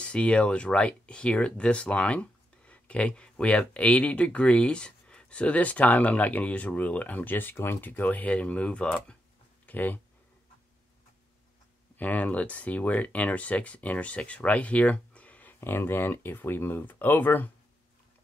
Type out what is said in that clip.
CL is right here, this line. Okay, we have 80 degrees. So this time I'm not going to use a ruler. I'm just going to go ahead and move up. Okay, and let's see where it intersects. Intersects right here. And then if we move over,